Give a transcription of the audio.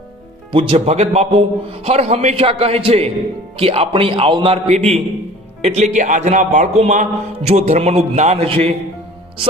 પૂજ્ય ભગત બાપુ હર હંમેશા કહે છે કે આપણી આવનાર પેઢી, એટલે કે આજના બાળકોમાં જો ધર્મનું જ્ઞાન હશે.